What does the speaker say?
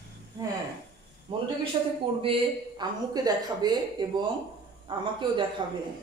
হ্যাঁ, মনোযোগের সাথে করবে, আম্মুকে দেখাবে এবং আমাকেও দেখাবে।